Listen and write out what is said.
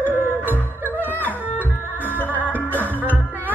เจ้าพี่ แหม